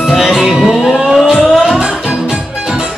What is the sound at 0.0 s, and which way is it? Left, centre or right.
Music, centre.